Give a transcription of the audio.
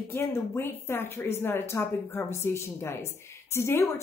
Again, the weight factor is not a topic of conversation, guys. Today we're